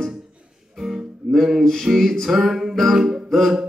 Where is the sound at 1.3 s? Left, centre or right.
Centre.